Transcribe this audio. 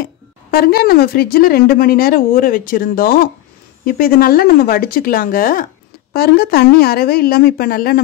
பாருங்க, நம்ம ஃப்ரிட்ஜில் 2 மணி நேரம் ஊற வச்சுருந்தோம். இப்போ இது நல்லா நம்ம வடிச்சுக்கலாங்க. பாருங்க, தண்ணி அறவே இல்லாமல் இப்போ நல்லா.